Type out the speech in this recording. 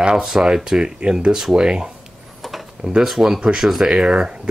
Outside to in this way. And this one pushes the air.